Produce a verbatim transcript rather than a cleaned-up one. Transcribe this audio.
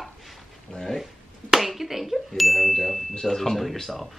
All right. Thank you, thank you. You did a job. Michelle's Humble yourself.